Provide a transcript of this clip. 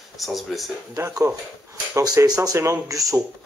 Sans se blesser. D'accord. Donc c'est essentiellement du saut.